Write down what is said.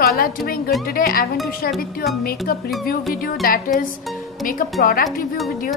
All are doing good today. I want to share with you a makeup review video, that is makeup product review video.